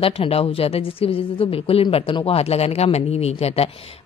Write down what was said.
ठंडा हो जाता है, जिसकी वजह से तो बिल्कुल इन बर्तनों को हाथ लगाने का मन ही नहीं करता है।